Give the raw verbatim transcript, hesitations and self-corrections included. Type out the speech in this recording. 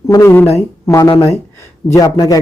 মানে ই নাই, মানা নাই যে আপনাকে।